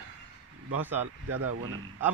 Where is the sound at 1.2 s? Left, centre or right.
Right.